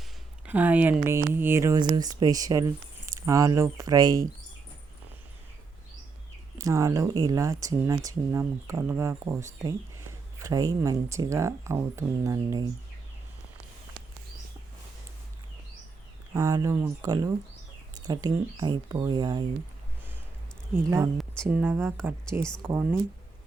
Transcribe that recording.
Hi అండి, ఈరోజు special ఆలు ఫ్రై. ఆలు ఇలా చిన్న చిన్న ముక్కలుగా కోస్తే ఫ్రై మంచిగా అవుతుందండి. ఆలు ముక్కలు కటింగ్ అయిపోయాయి. ఇలా చిన్నగా కట్ చేసుకొని.